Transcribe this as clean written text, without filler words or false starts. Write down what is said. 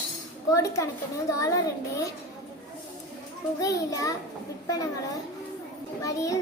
കോടിക്കണക്കിന് ഡോളറിന്റെ പുകയില ഉൽപ്പന്നങ്ങൾ വരിയിൽ.